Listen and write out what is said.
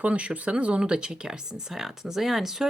Konuşursanız onu da çekersiniz hayatınıza. Yani.